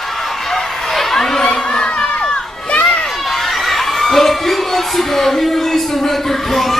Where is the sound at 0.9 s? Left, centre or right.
Centre.